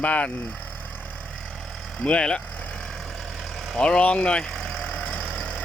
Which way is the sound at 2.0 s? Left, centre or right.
Left.